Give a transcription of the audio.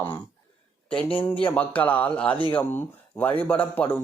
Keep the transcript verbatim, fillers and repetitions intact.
தென்னிந்திய மக்களால் அதிகம் வழிபடப்படும்.